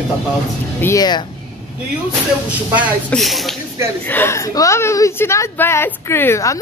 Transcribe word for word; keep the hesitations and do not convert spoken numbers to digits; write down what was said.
About. Yeah. Do you say we should buy ice cream or not? This girl is something. Mommy, we should not buy ice cream. I'm